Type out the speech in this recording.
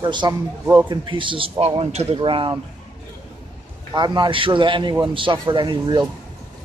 Or some broken pieces falling to the ground. I'm not sure that anyone suffered any real